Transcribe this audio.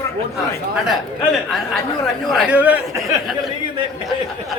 500 500.